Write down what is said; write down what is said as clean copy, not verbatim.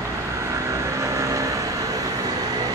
(no speech)